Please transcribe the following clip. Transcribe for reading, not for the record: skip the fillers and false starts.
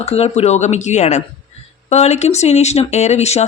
വർക്കുകൾ പുരോഗമിക്കുകയാണ്. പേളിക്കും ശ്രീനിഷിനും ഏറെ വിശ്വാസം.